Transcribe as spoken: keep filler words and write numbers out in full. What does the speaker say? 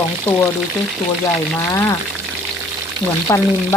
องตัวดูสิตัวใหญ่มาก เหมือนปลานิล